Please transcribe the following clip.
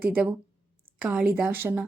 ಕಾಳಿದಾಸನ.